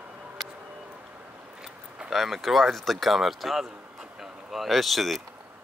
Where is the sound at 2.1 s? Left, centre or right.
Centre.